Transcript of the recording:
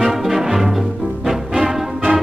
(no speech)